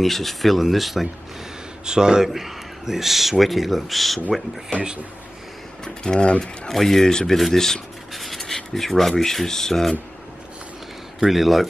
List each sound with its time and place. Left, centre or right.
0.0 s a man's voice: centre
1.9 s a man's voice: centre
6.0 s speech: centre
6.7 s speech: centre
8.1 s writing: centre
9.1 s speech: centre
11.1 s a man's voice: centre